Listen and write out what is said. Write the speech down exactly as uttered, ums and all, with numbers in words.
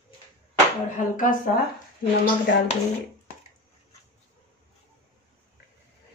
और हल्का सा नमक डाल दूंगी।